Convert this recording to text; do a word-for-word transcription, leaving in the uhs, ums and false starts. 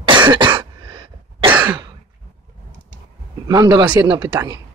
Mam do was jedno pytanie.